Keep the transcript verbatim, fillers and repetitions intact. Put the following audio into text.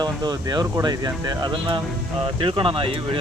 ಒಂದು ದೇವರು ಕೂಡ ಇದೆಯಂತೆ. ಅದನ್ನ ಆ, ತಿಳ್ಕೊಳೋಣ ಈ ವಿಡಿಯೋ.